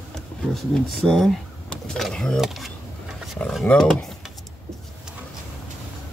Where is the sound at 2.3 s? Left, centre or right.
Centre.